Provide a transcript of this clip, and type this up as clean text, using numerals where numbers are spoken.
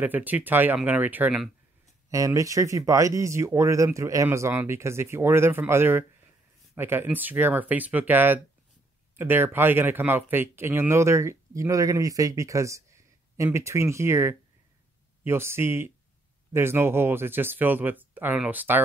If they're too tight, I'm going to return them. And make sure if you buy these, you order them through Amazon, because if you order them from other, like an Instagram or Facebook ad, they're probably going to come out fake. And you'll know they're going to be fake because in between here, you'll see there's no holes. It's just filled with, I don't know,